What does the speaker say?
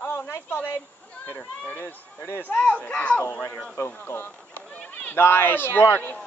Oh, nice ball, babe. Hit her. There it is. There it is. Go, go. This goal right here. Boom, goal. Nice work.